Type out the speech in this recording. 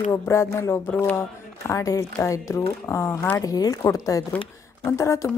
ಒಬ್ಬರಾದ್ಮೇಲೆ ಒಬ್ಬರು ಹಾಡು ಹೇಳ್ತಾಯಿದ್ರು, ಹಾಡು ಹೇಳ್ಕೊಡ್ತಾಯಿದ್ರು. ಒಂಥರ ತುಂಬ.